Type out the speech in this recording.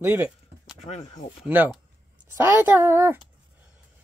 Leave it. I'm trying to help. No. Cider!